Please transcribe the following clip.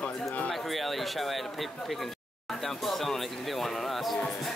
Make a reality show out of people picking dump and selling it. You can do one on us.